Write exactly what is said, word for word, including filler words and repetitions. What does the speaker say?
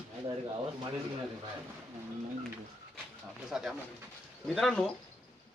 मित्रांनो.